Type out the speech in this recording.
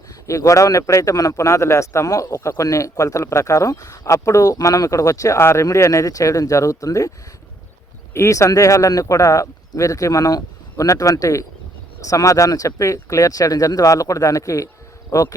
ఈ గోడౌన్ ఎప్పుడైతే మనం పునాదులు వేస్తామో ఒక కొన్ని కొలతల ప్రకారం, అప్పుడు మనం ఇక్కడికి వచ్చి ఆ రెమెడీ అనేది చేయడం జరుగుతుంది. ఈ సందేహాలన్నీ కూడా వీరికి మనం ఉన్నటువంటి సమాధానం చెప్పి క్లియర్ చేయడం జరిగింది. వాళ్ళు కూడా దానికి ఓకే.